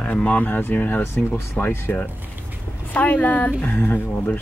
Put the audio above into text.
And Mom hasn't even had a single slice yet. Sorry, Mom. Well, there's